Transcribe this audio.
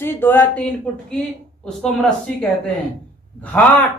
2 या 3 फुट की, उसको हम रस्सी कहते हैं। घाट।